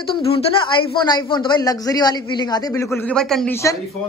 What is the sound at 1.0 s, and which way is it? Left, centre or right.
Speech, centre.